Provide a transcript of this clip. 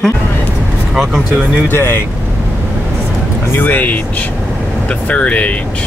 Welcome to a new day, a new age, the third age.